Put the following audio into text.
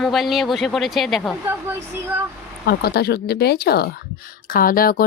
Mobile নিয়ে বসে পড়েছে, দেখো। ওর কথা শুনতে পেয়েছো? খাওয়া দাওয়া।